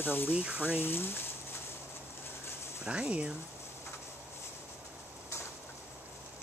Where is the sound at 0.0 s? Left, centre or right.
Left.